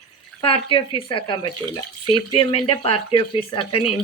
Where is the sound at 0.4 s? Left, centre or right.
Left.